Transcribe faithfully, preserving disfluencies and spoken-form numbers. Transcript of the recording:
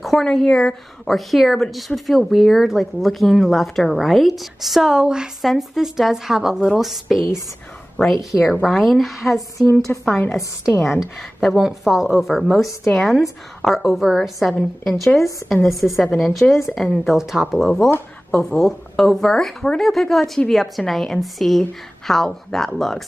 Corner here or here, but it just would feel weird like looking left or right. So since this does have a little space right here, Ryan has seemed to find a stand that won't fall over. Most stands are over seven inches, and this is seven inches, and they'll topple over, oval over. We're gonna go pick our T V up tonight and see how that looks.